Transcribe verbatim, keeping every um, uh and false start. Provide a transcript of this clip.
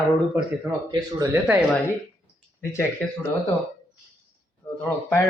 Road ઉપરથી થોડોક કેસુડો લેતા આવ્યા છીએ. નીચે કેસુડો હતો તો થોડોક પાડ્યો.